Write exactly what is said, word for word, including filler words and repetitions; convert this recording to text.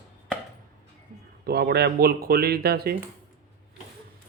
તો આપણે આ બોલ ખોલી લીધા છે.